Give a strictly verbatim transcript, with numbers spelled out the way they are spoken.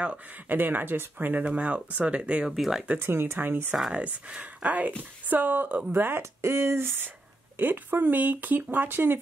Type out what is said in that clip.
And then I just printed them out so that they'll be like the teeny tiny size. All right, so that is it for me. Keep watching. If